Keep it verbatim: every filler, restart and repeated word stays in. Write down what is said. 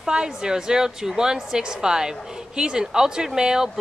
five zero zero two one six five. He's an altered male.